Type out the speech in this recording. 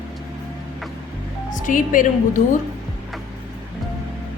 Sriperumbudur.